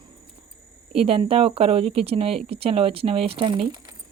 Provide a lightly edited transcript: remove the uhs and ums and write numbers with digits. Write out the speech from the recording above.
ఇదంతా ఒక్కరోజు కిచెన్లో వచ్చిన వేస్ట్ అండి.